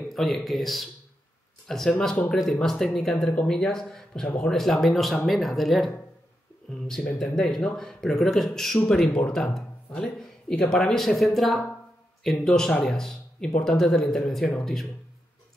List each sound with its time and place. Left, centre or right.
0.1 s speech: centre
1.9 s speech: centre
7.2 s speech: centre
9.8 s speech: centre